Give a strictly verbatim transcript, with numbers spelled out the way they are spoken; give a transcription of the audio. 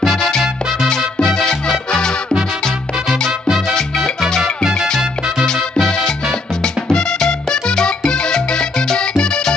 (no speech)